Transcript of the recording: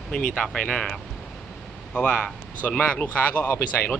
ไม่มีตาไฟหน้าครับ เพราะว่าส่วนมากลูกค้าก็เอาไปใส่รถ